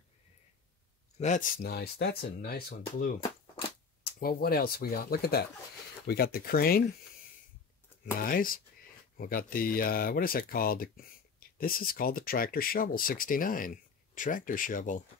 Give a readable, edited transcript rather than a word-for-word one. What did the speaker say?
That's nice. That's a nice one, blue. Well, what else we got? Look at that. We got the crane. Nice. We got the, what is that called? This is called the Tractor Shovel 69. Tractor Shovel.